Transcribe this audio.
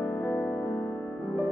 (no speech)